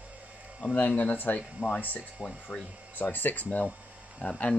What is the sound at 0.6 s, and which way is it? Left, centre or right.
Speech, left.